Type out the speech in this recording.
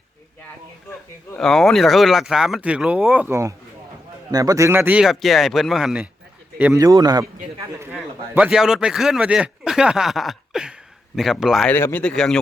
อ๋อ นี่แหละเขารักษามันถืกโรค อ๋อ เนี่ย บ่ถึงนาทีครับ แก้ให้เพิ่นว่าหั่นนี่ MU นะครับ ว่าสิเอารถไปคืนว่าติ นี่ครับ หลายเลยครับ มีแต่เครื่องยก